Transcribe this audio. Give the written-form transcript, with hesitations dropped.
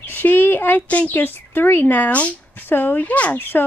She, I think, is 3 now. So yeah, so.